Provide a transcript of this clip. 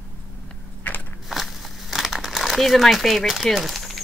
These are my favorite too.